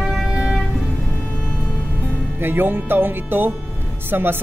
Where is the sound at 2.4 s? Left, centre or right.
Right.